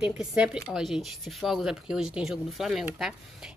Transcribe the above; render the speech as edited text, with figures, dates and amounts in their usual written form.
Tenho que sempre... Ó, gente, esse fogos é porque hoje tem jogo do Flamengo, tá?